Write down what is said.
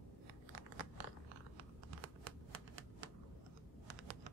(no speech)